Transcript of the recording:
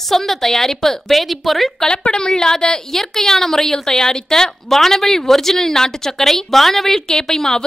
சொந்த தயாரிப்பு. வேதிப்பொருள் கலப்படமில்லாத இயற்கையான முறையில் தயாரித்த வானவில் ஒரிஜினல் நாட்டு சர்க்கரை, வானவில் கேப்பை மாவு.